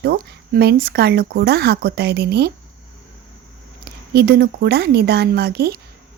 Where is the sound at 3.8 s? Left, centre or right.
Right.